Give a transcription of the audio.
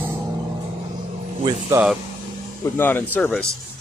With not in service.